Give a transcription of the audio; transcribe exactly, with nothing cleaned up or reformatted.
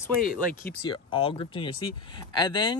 This way it like keeps you all gripped in your seat. And then